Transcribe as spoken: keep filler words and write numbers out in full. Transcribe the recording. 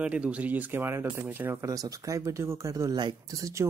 दूसरी चीज़ के बारे में। तब तक मेरे चैनल को कर दो सब्सक्राइब, वीडियो को कर दो लाइक। तो सच्चों।